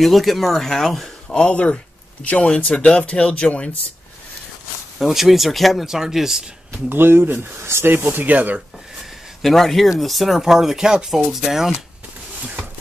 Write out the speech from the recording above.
You look at Merhow, all their joints are dovetail joints, which means their cabinets aren't just glued and stapled together. Then right here in the center part of the couch folds down.